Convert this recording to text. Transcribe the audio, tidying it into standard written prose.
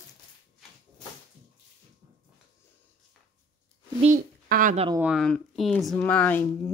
The other one is my